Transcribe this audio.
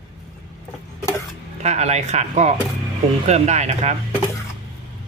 ถ้าอะไรขาดก็ปรุงเพิ่มได้นะครับ